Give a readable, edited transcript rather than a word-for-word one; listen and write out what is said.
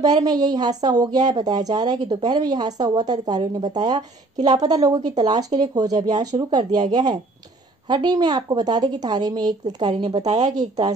दोपहर में यही हादसा हो गया है। बताया जा रहा है कि दोपहर में यह हादसा हुआ था। अधिकारियों ने बताया कि लापता लोगों की तलाश के लिए खोज अभियान शुरू कर दिया गया है। हरनी में आपको बता दें कि थाने में एक अधिकारी ने बताया कि एक।